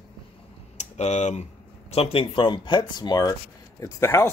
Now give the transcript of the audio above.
Something from PetSmart. It's the house.